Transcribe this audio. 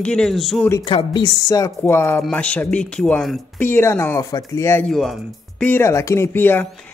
Nyingine nzuri kabisa kwa mashabiki wa mpira na wafuatiliaji wa mpira, lakini pia.